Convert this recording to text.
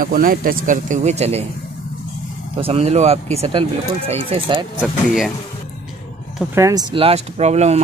कोना टच करते हुए चले, तो समझ लो आपकी शटल बिल्कुल सही से सेट हो सकती है। तो friends last problem.